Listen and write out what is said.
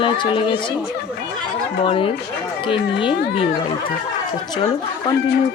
চলে গেছি বরেরকে নিয়ে বিয়ে বাড়িতে। তো চলো কন্টিনিউ।